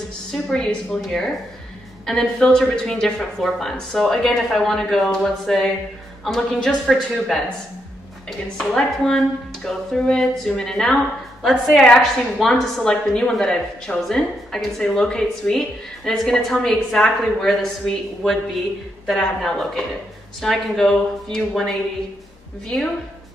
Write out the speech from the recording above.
Super useful here. And then filter between different floor plans. So again, if I want to go, let's say I'm looking just for 2 beds, I can select one, go through it, zoom in and out. Let's say I actually want to select the new one that I've chosen. I can say locate suite, and it's going to tell me exactly where the suite would be that I have now located. So now I can go view 180 view.